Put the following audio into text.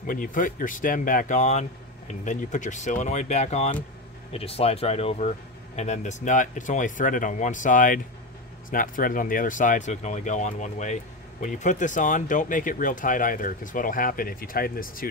When you put your stem back on and then you put your solenoid back on, it just slides right over. And then this nut, it's only threaded on one side. It's not threaded on the other side, so it can only go on one way. When you put this on, don't make it real tight either, because what'll happen if you tighten this too